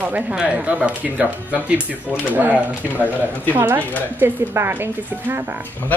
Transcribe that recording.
ไปทาน ใช่ก็แบบกินกับน้ำจิ้มซีฟู้ดหรือว่าน้ำจิ้มอะไรก็ได้น้ำจิ้ม ห่อละ สุกี้ก็ได้ 70 บาทเอง75 บาท มันก็